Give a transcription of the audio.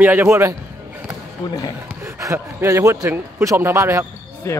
มีอะไรจะพูดไหม กูเหนื่อย มีอะไรจะพูดถึงผู้ชมทางบ้านไหมครับ เสีย